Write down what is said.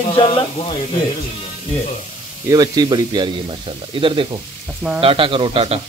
इंशाल्लाह। ये बच्ची बड़ी प्यारी है माशाल्लाह। इधर देखो, टाटा करो टाटा।